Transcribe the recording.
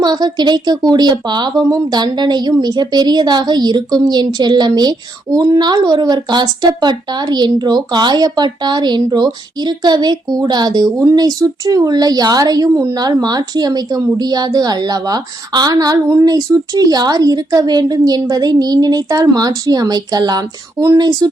கிடைக்கக்கூடிய பாவமும் தண்டனையும் மிக பெரியதாக இருக்கும் என் செல்லமே. உன்னால் ஒருவர் கஷ்டப்பட்டார் என்றோ காயப்பட்டார் என்றோ இருக்கவே கூடாது. உன்னை சுற்றி உள்ள யாரையும் உன்னால் மாற்றி அமைக்க முடியாது அல்லவா? ஆனால் உன்னை சுற்றி யார் இருக்க வேண்டும் என்பதை நீ நினைத்தால் மாற்றி அமைக்கலாம். உன்னை